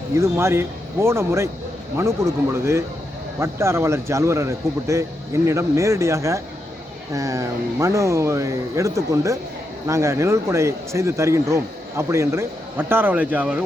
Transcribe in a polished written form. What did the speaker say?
இது மாதிரி போன முறை மனு கொடுக்கும் பொழுது வட்டார வளர்ச்சி அலுவலரை கூப்பிட்டு என்னிடம் நேரடியாக மனு எடுத்துக்கொண்டு நாங்கள் நிழற்குடை செய்து தருகின்றோம் அப்படி என்று வட்டார வளர்ச்சி அலுவலர்.